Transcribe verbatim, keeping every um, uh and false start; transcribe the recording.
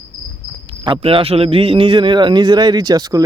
আপনারা আসলে নিজে নিজেরাই রিচার্জ করলে।